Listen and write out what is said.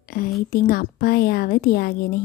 ඉතින් අප්පා එයාව තියාගෙන.